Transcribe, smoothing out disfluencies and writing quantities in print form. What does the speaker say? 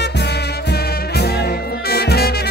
(no speech)